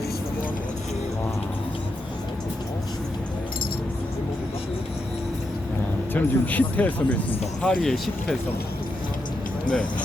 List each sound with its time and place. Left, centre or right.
6.1 s speech: left
7.8 s speech: centre